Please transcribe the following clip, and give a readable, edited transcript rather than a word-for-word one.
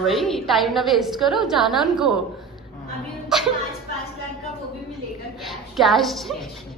भाई टाइम ना वेस्ट करो, जाना उनको। अभी उनको 5-5 लाख का वो भी मिलेगा कैश। कैश।